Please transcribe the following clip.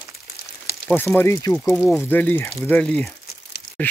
Посмотрите, у кого вдали, вдали.